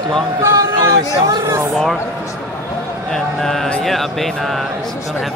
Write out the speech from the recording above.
Long because it always comes for a war. And yeah, Abena is gonna have